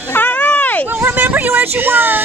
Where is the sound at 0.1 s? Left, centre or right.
Left.